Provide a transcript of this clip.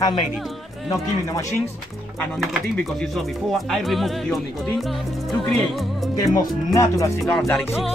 Handmade it. No chemical, no machines, and no nicotine, because you saw before, I removed the old nicotine to create the most natural cigar that exists.